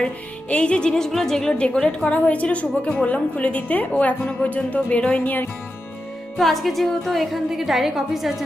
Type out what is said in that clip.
এই যে জিনিসগুলো যেগুলো ডেকোরেট করা হয়েছিল, শুভকে বললাম খুলে দিতে, ও এখনও পর্যন্ত বেরোয়নি। আর তো আজকে যেহেতু এখান থেকে ডাইরেক্ট অফিস যাচ্ছে।